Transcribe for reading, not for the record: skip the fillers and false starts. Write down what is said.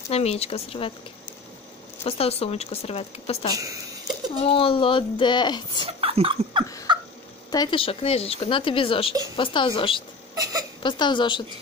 На Мієчка серветки. Постав сумочку серветки, постав. Молодець. Та й ти що, книжечку, на тобі зошит. Постав зошит. Постав зошит.